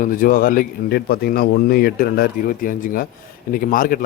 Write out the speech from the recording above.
வந்து Jeeva garlic. Date பார்த்தீங்கன்னா 1/8/2025ங்க. இன்றைக்கி மார்க்கெட்டில்.